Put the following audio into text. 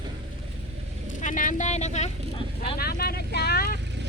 ทานน้ำได้นะคะ อาบน้ำได้นะจ๊ะ